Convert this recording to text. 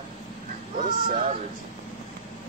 What a savage.